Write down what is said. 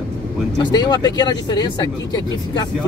Mas tem uma pequena diferença aqui, que aqui fica